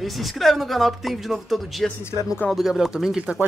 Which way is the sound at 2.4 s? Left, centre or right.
Centre.